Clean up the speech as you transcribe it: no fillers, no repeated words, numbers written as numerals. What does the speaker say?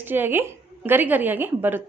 ಟೇಸ್ಟಿಯಾಗಿ ಗರಿ ಗರಿಯಾಗಿ ಬರುತ್ತೆ.